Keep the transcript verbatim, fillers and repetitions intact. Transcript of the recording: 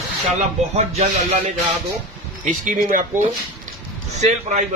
इंशाल्लाह बहुत जल्द अल्लाह ने चाहा तो इसकी भी मैं आपको सेल प्राइस।